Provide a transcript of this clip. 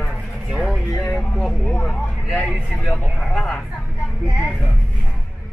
像伊个歌舞嘛。伊是了講啦。